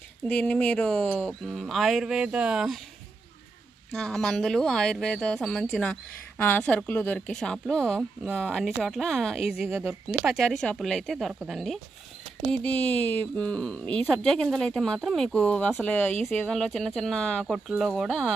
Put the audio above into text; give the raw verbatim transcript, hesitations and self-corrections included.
దీన్ని మీరు ఆయుర్వేద మందులు, ఆయుర్వేద సంబంధించిన సరుకులు దొరికే షాప్లో అన్ని చోట్ల ఈజీగా దొరుకుతుంది. పచారీ షాపుల్లో అయితే దొరకదండి ఇది. ఈ సబ్జా గింజలు అయితే మాత్రం మీకు అసలు ఈ సీజన్లో చిన్న చిన్న కొట్టుల్లో కూడా.